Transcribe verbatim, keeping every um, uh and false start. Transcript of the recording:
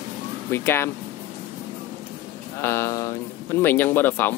Vị cam, uh, bánh mì nhân bơ đậu phộng.